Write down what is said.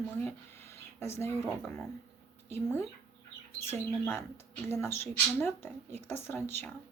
Ми з нею робимо. І ми в цей момент для нашої планети як та саранча.